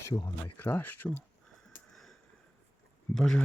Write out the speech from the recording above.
Всього найкращого. Бажаю.